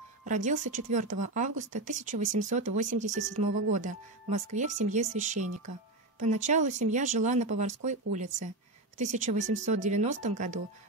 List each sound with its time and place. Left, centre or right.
0.2 s speech: centre